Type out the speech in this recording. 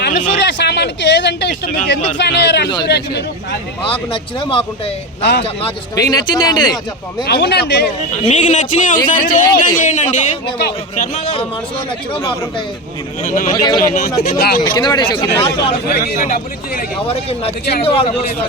అనసూయ సామాన్కి ఏదంటే ఇష్టం మీకు? ఎందుకు ఫ్యాన్ అయ్యారు అనసూయకి మీరు? మాకు నచ్చినవి మాకుంటాయి. మాకు ఇష్టం. మీకు నచ్చింది ఏంటిది? చెప్పం. మేము అవునండి. మీకు నచ్చినవి ఒకసారి ఎక్స్ప్లెయిన్ చేయండి అండి. మా మనసులో నచ్చినవి మాకుంటాయి. కింద పడేసావు, కింద. ఎవరికి నచ్చింది వాళ్ళు చూస్తారు.